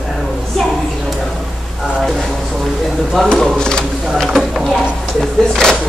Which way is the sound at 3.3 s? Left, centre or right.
Centre.